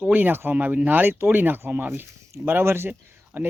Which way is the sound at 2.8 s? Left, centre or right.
Right.